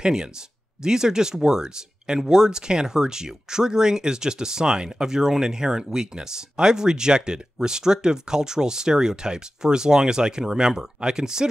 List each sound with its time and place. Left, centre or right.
0.0 s speech: centre